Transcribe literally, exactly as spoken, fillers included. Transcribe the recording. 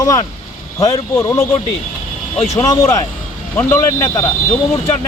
সমান খয়েরপুর, ঊনকোটি, ওই সোনামুড়ায় মণ্ডলের নেতারা, যুব মোর্চার।